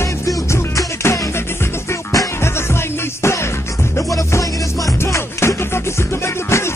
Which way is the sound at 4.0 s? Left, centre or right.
Left.